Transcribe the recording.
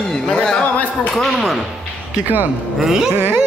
Não aguentava mais por cano, mano. Que cano? Hein?